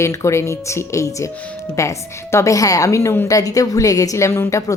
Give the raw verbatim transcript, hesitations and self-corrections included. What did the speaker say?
করে নিচ্ছি, এই যে ব্যাস। তবে হ্যাঁ, আমি নুনটা দিতে ভুলে গেছিলাম, নুনটা।